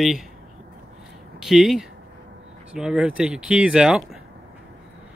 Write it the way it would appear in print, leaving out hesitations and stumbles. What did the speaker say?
Key, so you don't ever have to take your keys out.